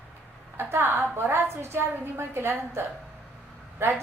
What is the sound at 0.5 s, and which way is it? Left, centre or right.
A woman's voice, right.